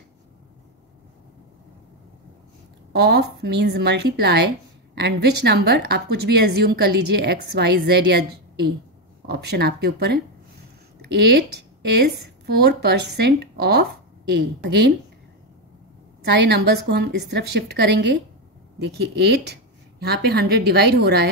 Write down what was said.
Of means multiply and which number, आप कुछ भी एज्यूम कर लीजिए, x, Y, Z या ए, ऑप्शन आपके ऊपर है। 8 is 4% of A. Again सारे नंबर्स को हम इस तरफ शिफ्ट करेंगे। देखिए 8 यहाँ पे 100 डिवाइड हो रहा है।